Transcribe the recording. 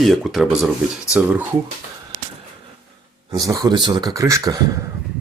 Яку треба зробити. Це вверху знаходиться така кришка.